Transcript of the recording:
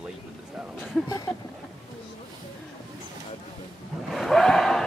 Lead with the.